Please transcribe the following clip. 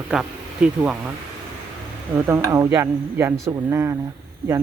กับที่ถ่วงครับ เราต้องเอายันศูนย์หน้านะครับยัน